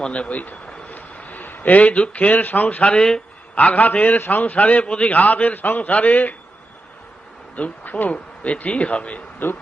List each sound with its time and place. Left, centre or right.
0.0 s a man's voice: left
3.5 s a man's voice: left
7.5 s speech: left